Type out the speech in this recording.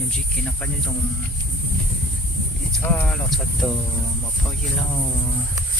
Ntsib kev noj qab nyob zoo ib txhia los txhua tus muam phauj yij laug.